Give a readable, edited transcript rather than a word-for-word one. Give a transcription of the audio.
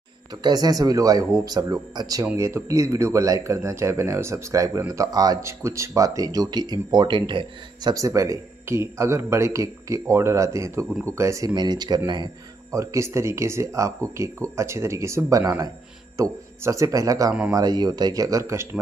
तो कैसे हैं सभी लोग, I hope सब लोग अच्छे होंगे। तो प्लीज़ वीडियो को लाइक कर देना, चैनल पर नए हो सब्सक्राइब करना। तो आज कुछ बातें जो कि इम्पोर्टेंट है। सबसे पहले कि अगर बड़े केक के ऑर्डर आते हैं तो उनको कैसे मैनेज करना है और किस तरीके से आपको केक को अच्छे तरीके से बनाना है। तो सबसे पहला काम हमारा ये होता है कि अगर कस्टमर